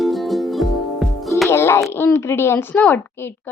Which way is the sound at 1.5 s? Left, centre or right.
Left.